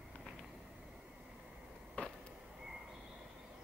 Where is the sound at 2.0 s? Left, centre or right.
Left.